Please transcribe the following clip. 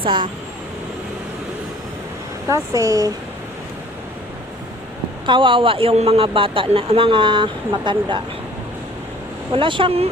Kasi kawawa yung mga bata na mga matanda. Wala siyang